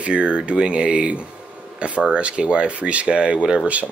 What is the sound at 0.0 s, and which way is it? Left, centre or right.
A man's voice, right.